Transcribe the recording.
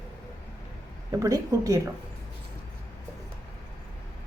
இப்படி கூட்டிடுறோம்.